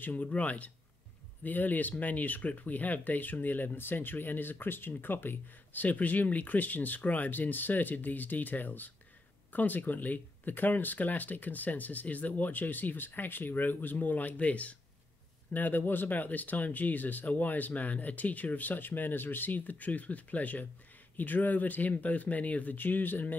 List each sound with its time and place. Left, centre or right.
0.0 s speech: left
15.5 s speech: left